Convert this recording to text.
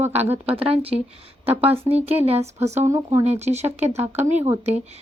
कागदपत्रांची तपासणी केल्यास फसवणूक होण्याची शक्यता कमी होते.